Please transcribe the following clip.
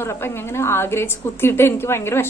അപ്പൊ ഞാൻ ഇങ്ങനെ ആഗ്രഹിച്ച് കുത്തിയിട്ട് എനിക്ക് ഭയങ്കര